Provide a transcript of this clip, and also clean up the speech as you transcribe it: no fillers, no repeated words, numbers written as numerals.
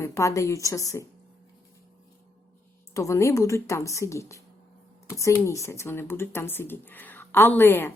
Падають часи. То вони будуть там сидіти. Оцей місяць вони будуть там сидіти. Але